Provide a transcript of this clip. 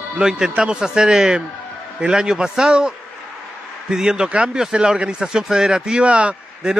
Lo intentamos hacer el año pasado, pidiendo cambios en la organización federativa de